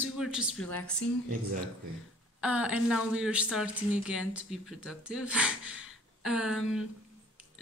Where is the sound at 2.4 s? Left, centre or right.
Centre.